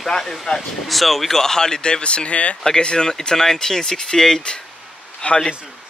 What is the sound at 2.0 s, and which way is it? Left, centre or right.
Speech, left.